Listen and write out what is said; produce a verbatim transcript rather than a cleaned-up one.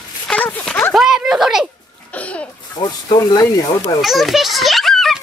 Hello. Ol ston lain ya, ol bai olsem. Hello, fish. Yeah.